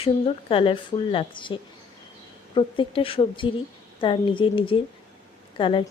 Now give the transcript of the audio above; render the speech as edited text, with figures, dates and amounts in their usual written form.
সুন্দর কালারফুল লাগছে। প্রত্যেকটা সবজিরই তার নিজের নিজের কালার।